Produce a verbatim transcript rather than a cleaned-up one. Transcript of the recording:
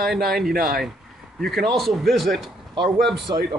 ninety-nine. You can also visit our website,